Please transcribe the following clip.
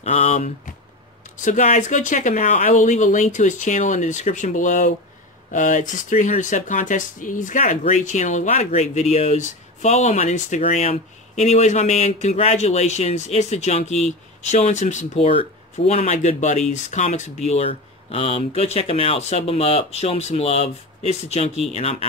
So guys, go check him out. I will leave a link to his channel in the description below. It's his 300 sub contest. He's got a great channel, a lot of great videos. Follow him on Instagram. Anyways, my man, congratulations. It's the Junkie showing some support for one of my good buddies, Comics with Bueller. Go check him out, sub him up, show him some love. It's the Junkie, and I'm out.